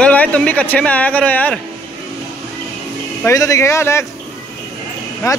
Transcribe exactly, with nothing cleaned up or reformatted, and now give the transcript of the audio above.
चल भाई तुम भी कच्छे में आया करो यार, तभी तो दिखेगा अलेक्स। मैं।